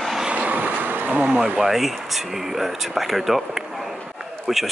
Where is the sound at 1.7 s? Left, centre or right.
Centre.